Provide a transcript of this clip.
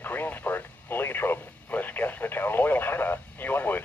Greensburg, Latrobe, Moskenes, Loyalhanna, Uniwood,